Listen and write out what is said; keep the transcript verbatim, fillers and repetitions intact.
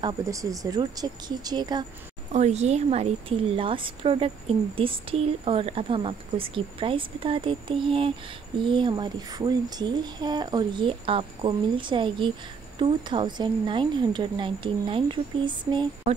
आप उधर से ज़रूर चेक कीजिएगा। और ये हमारी थी last product in this deal। और अब हम आपको इसकी प्राइस बता देते हैं। ये हमारी फुल डील है और ये आपको मिल जाएगी two thousand nine hundred ninety nine rupees में। और।